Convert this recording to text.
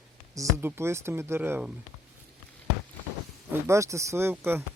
з дуплистими деревами. Ось бачите, сливка.